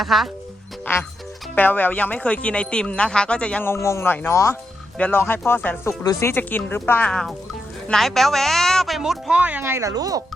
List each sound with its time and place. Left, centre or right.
0.0 s a woman's voice: centre
0.9 s speech: left; by 3.6 s centre
3.6 s a man's voice: left
5.1 s speech: left
6.2 s a man's voice: left
6.7 s speech: left
7.0 s a woman's voice: centre
9.0 s speech: centre
9.4 s speech: right
9.6 s speech: right
9.9 s speech: right